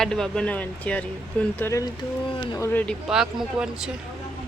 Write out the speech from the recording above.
લાડવા બનાવવાની તૈયારી. ગુણ તરે લીધું અને ઓલરેડી પાક મૂકવાનું છે.